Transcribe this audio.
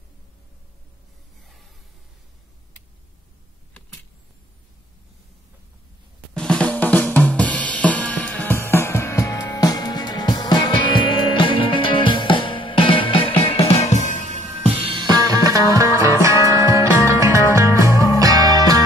(no speech)